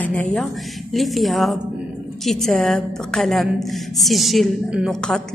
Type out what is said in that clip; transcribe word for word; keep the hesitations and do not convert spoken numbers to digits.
هنايا اللي فيها كتاب، قلم، سجل النقط.